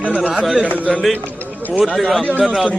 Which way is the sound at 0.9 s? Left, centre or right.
Centre.